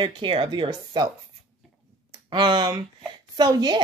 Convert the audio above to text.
Care of yourself. So yeah.